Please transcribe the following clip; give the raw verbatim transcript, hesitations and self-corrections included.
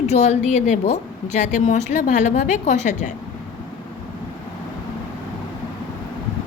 জল দিয়ে দেব যাতে মশলা ভালোভাবে কষা যায়।